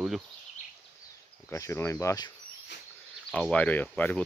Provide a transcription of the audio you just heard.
A cachoeira lá embaixo. Olha o Airo aí, ó. O Airo.